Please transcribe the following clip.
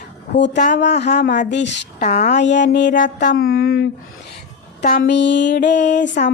హుతవహమధిష్టాయ నిరతం తమీడే.